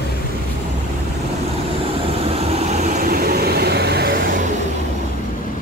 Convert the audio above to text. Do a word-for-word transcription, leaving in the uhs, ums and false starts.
(no speech)